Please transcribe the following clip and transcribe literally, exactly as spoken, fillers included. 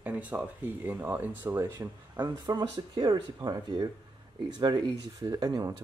any sort of heating or insulation, and from a security point of view, it's very easy for anyone to